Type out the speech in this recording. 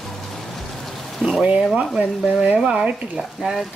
വേവായിട്ടില്ല. ഞാൻ.